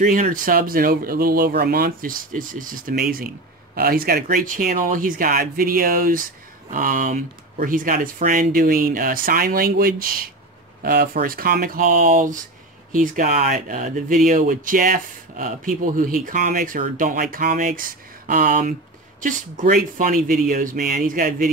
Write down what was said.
300 subs in a little over a month, it's just amazing. He's got a great channel. He's got videos where he's got his friend doing sign language for his comic hauls. He's got the video with Jeff, people who hate comics or don't like comics. Just great funny videos, man. He's got a video.